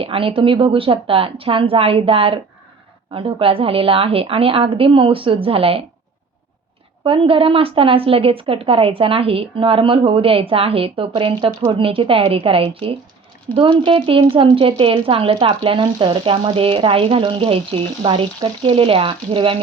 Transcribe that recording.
आणि तुम्ही बघू शकता, छान जाळीदार ढोकळा झालेला आहे आणि अगदी मऊसूद झाला आहे. पण गरम असतानाच लगेच कट करायचा नाही, नॉर्मल होऊ द्यायचा आहे. तोपर्यंत फोडणीची तयारी करायची. 2 ते 3 चमचे तेल चांगलं तापल्यानंतर त्यामध्ये राई घालून घ्यायची. बारीक कट केलेल्या हिरव्या.